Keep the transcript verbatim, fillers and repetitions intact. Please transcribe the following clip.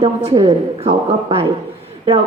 ต้องเชิญเขาก็ไป เรา